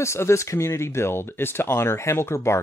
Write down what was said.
Purpose of this community build is to honor Hamilcar.